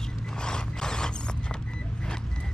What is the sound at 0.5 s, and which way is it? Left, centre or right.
Mechanisms, left.